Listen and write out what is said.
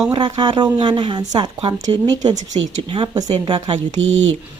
ราคาโรงงานอาหารสัตว์ความชื้นไม่เกิน 14.5% ราคาอยู่ที่